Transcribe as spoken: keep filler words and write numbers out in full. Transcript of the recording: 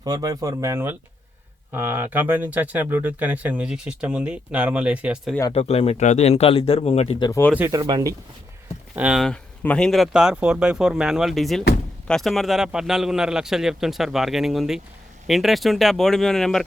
Four by four manual. Company నుంచి వచ్చిన Bluetooth connection, music system ఉంది. నార్మల్ AC వస్తుంది, ఆటో క్లైమేట్ రాదు. వెనకాల ఇద్దరు, ముంగట ఇద్దరు, ఫోర్ సీటర్ బండి. ఆ, Mahindra Thar four by four manual diesel. Customer ధర పద్నాలుగున్నర లక్షలు చెప్తుంది సార్, బార్గెనింగ్ ఉంది. ఇంట్రెస్ట్ ఉంటే ఆ బోర్డు మీద నెంబర్.